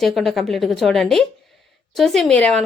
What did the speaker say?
చేయకుండా కంప్లీట్గా చూడండి. చూసి మీరేమనుకుంటున్నారు?